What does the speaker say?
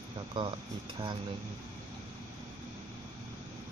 แล้วก็อีกข้างหนึ่ง